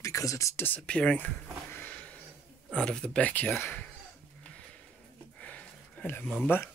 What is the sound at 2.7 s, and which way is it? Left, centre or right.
Speech, centre.